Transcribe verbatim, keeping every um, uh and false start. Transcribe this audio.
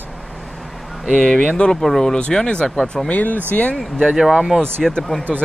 Eh, viéndolo por revoluciones, a cuatro mil cien ya llevamos siete punto seis.